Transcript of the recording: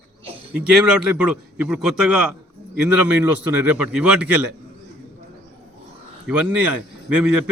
ఇంకేం రావట్లేదు. ఇప్పుడు కొత్తగా ఇందిరమ్మ ఇండ్లు వస్తున్నాయి రేపటికి, ఇవాటికెళ్ళే. ఇవన్నీ మేము చెప్పే.